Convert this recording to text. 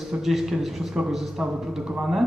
Co gdzieś kiedyś przez kogoś zostało wyprodukowane.